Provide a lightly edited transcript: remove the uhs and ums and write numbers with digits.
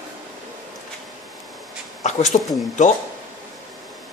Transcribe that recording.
A questo punto.